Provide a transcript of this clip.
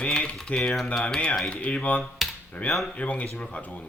디테일 한 다음에 id 1번, 그러면 1번 게시물 가져오는.